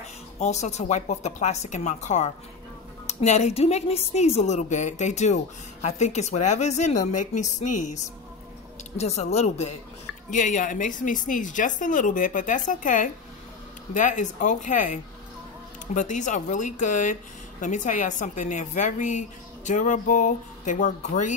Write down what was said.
Also to wipe off the plastic in my car. Now, they do make me sneeze a little bit. They do. I think it's whatever's in them make me sneeze. Just a little bit. Yeah, it makes me sneeze just a little bit, but that's okay. That is okay. But these are really good. Let me tell y'all something. They're very durable. They work great.